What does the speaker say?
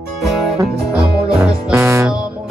Estamos lo que estamos.